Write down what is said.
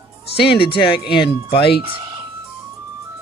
Sand Attack and Bite.